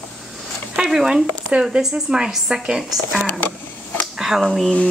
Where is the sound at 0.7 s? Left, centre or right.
Centre.